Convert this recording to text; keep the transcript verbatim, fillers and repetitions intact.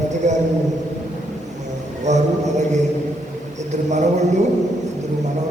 అత్తగారు వారు, అలాగే ఇద్దరు మనవళ్ళు, ఇద్దరు మనవ.